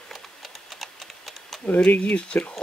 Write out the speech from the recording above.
Регистр.